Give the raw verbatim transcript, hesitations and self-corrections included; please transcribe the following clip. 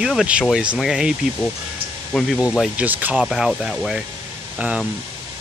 You have a choice, and like I hate people when people like just cop out that way. Um,